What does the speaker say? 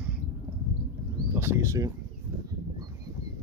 I'll see you soon.